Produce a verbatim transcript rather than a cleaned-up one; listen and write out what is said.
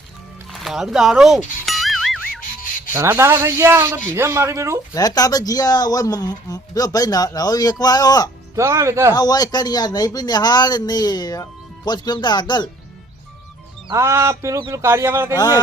દારૂ દારૂ. ઘણા દાડા થઈ ગયા, આમ તો પીરે મારી બેડું. લે તાબે જીયા ઓય મ- મ- પેલો ભાઈ ન- નવો વેકવા આવ્યો. તો આ વેકા? આ ઓય કરી યાર, નહીં પેલી નિહાળ નહીં, પાંચ કિલોમીટર આગળ. આ પેલું પેલું કાળિયાવાળ કઈ. હા.